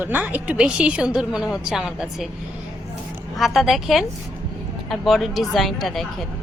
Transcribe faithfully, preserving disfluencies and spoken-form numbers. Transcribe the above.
না, একটু বেশি সুন্দর মনে হচ্ছে আমার কাছে। হাতা দেখেন আর বডির ডিজাইনটা দেখেন।